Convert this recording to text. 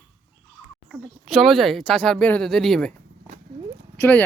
চলো যাই, চাচার বের হতে দেরি হবে, চলে যাই।